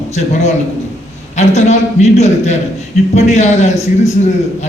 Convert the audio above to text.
சரி பரவாயில்ல கொடு. அடுத்த நாள் மீண்டும் அது தேவை. இப்படியாக சிறு சிறு.